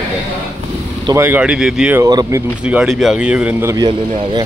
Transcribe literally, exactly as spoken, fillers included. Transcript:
तो भाई गाड़ी दे दी है और अपनी दूसरी गाड़ी भी आ गई है, वीरेंद्र भैया लेने आ गए।